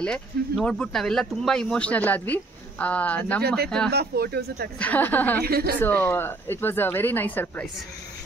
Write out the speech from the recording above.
ನೋಡ್ಬಿಟ್ಟು ನಾವೆಲ್ಲ ತುಂಬಾ ಇಮೋಷನಲ್ ಆದ್ವಿ. ನಮ್ಮ photos. So it was a very nice surprise.